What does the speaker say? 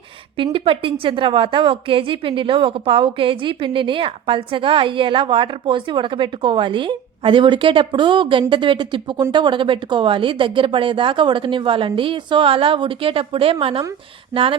పిండి పట్టించిన తర్వాత 1 కేజీ పిండిలో ఒక పావు కేజీ పిండిని పల్చగా అయ్యేలా వాటర్ పోసి ఉడకబెట్టుకోవాలి. అది ఉడికేటప్పుడు గంటె పెట్టి తిప్పుకుంటూ ఉడకబెట్టుకోవాలి. దగ్గర పడేదాకా ఉడకనివ్వాలండి. సో అలా ఉడికేటప్పుడే మనం నాన